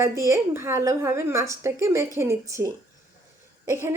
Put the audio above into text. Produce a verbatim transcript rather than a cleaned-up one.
দিয়ে ভালোভাবে মাছটাকে মেখে নিচ্ছি। এখানে।